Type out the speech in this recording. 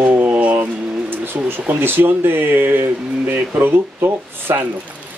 condición de producto sano.